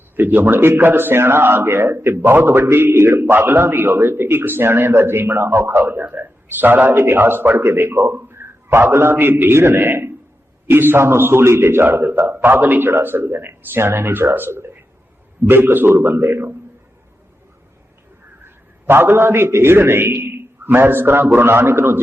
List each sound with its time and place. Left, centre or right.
0.2 s a man's voice: right
18.4 s a man's voice: right